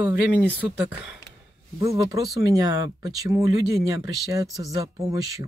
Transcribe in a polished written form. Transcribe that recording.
Времени суток. Был вопрос у меня, почему люди не обращаются за помощью.